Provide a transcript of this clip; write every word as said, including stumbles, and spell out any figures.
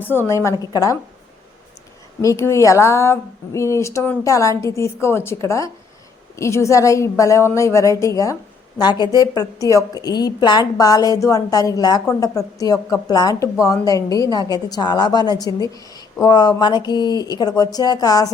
ఉన్నాయి మనకి ఇక్కడ. మీకు ఎలా ఇష్టం ఉంటే అలాంటివి తీసుకోవచ్చు ఇక్కడ. ఈ చూసారా, ఈ భలే ఉన్నాయి వెరైటీగా. నాకైతే ప్రతి ఒక్క ఈ ప్లాంట్ బాగాలేదు అంటానికి లేకుండా ప్రతి ఒక్క ప్లాంట్ బాగుందండి. నాకైతే చాలా బాగా నచ్చింది. మనకి ఇక్కడికి వచ్చాక.